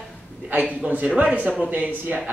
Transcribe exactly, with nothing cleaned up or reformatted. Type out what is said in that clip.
Hay que conservar esa potencia.